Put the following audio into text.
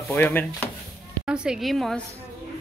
Pollo, miren. Seguimos.